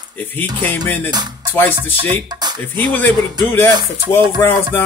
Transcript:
If he came in at twice the shape, if he was able to do that for 12 rounds.